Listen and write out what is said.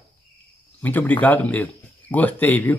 Muito obrigado mesmo. Gostei, viu?